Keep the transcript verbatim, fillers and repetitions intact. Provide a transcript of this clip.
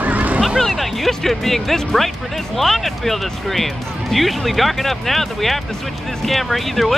I'm really not used to it being this bright for this long at Field of Screams. It's usually dark enough now that we have to switch to this camera either way.